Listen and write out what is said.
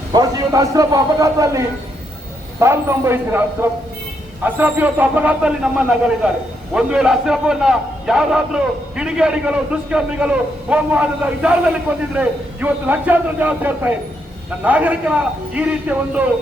ಬಹುಶಃ ಇವತ್ತು ಅಶ್ರಫ್ ಅಪಘಾತದಲ್ಲಿ ಸಾವು ಸಂಭವಿಸಿದ ಅಶ್ರಫ್ ಇವತ್ತು ಅಪಘಾತದಲ್ಲಿ ನಮ್ಮನ್ನ ಅಗಲಿದ್ದಾರೆ. ಒಂದು ವೇಳೆ ಅಶ್ರಫನ್ನ ಯಾರಾದ್ರೂ ಕಿಡಿಗೇಡಿಗಳು, ದುಷ್ಕರ್ಮಿಗಳು ಕೋಮುವಾದದ ವಿಚಾರದಲ್ಲಿ ಕೊಂದಿದ್ರೆ ಇವತ್ತು ಲಕ್ಷಾಂತರ ಜನ ಸೇರ್ತಾ ಇದ್ರು. ನನ್ನ ನಾಗರಿಕರ ಈ ರೀತಿಯ ಒಂದು.